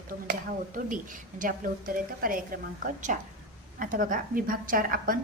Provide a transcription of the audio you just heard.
म्हणजे हा होतो डी. म्हणजे आपलं उत्तर येतं पर्याय क्रमांक 4. आता बघा, विभाग 4 आपण.